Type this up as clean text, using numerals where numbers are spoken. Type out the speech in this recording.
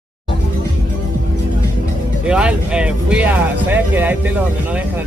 Igual fui a. ¿Sabes que hay telos donde no dejan?